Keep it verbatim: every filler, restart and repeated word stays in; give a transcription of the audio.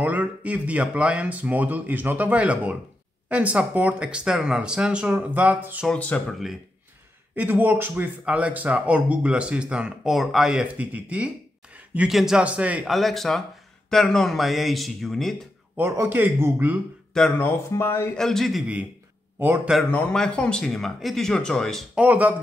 If the appliance model is not available, and support external sensor that sold separately. It works with Alexa or Google Assistant or I F T T T. You can just say, Alexa, turn on my A C unit, or OK Google, turn off my L G T V, or turn on my home cinema. It is your choice. All that